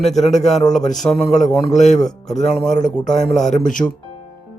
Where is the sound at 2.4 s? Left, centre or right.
Centre.